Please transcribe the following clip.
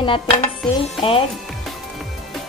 Natin si egg.